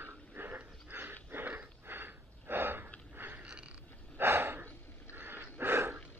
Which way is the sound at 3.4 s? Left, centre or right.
Right.